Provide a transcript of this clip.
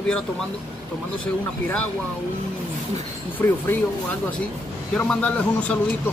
Estuviera tomándose una piragua, un frío frío o algo así. Quiero mandarles unos saluditos.